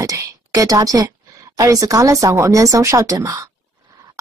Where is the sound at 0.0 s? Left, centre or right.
Right.